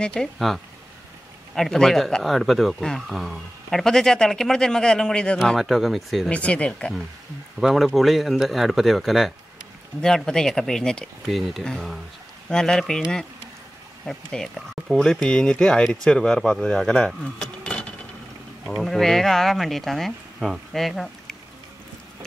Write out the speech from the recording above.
എന്നിട്ട് അടുപ്പത്ത് വെക്കാം. അടുപ്പത്ത് വെക്കും. അടുപ്പത്ത് വെച്ചാൽ തിളയ്ക്കുമ്പോഴത്തേന് നമുക്ക് എല്ലാം കൂടി ഇത് മറ്റൊക്കെ മിക്സ് ചെയ്തെടുക്കാം. അപ്പോൾ നമ്മൾ പുളി എന്താ അടുപ്പത്തേ വെക്കാം അല്ലേ? ഇത് അടുപ്പത്തേക്ക് വെക്കാം പിഴിഞ്ഞിട്ട്. പിഴിഞ്ഞിട്ട് നല്ലൊരു പിഴിഞ്ഞ് അടുപ്പത്തേക്ക് വെക്കാം. പുളി പിഴിഞ്ഞിട്ട് അരിച്ചൊരു വേറെ പാത്രത്തിലാക്കാം അല്ലേ? നമുക്ക് വേഗം ആകാൻ വേണ്ടിയിട്ടാണ്. വേഗം.